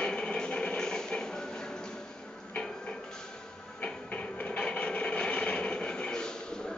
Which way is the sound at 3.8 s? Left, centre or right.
Left.